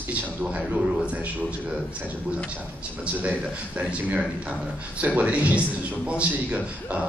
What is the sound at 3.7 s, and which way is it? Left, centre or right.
A man's voice, right.